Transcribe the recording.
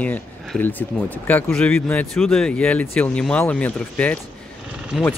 Прилетит мотик. Как уже видно отсюда, я летел немало, метров 5. Мотик.